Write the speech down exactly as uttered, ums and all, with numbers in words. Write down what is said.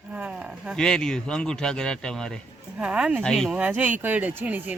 હા હા. જોઈ રહ્યું, અંગૂઠા આગળ આટા મારે. હા ને, ઝીણું. હા, જો ઈ કઈડે ઝીણી ઝીણી.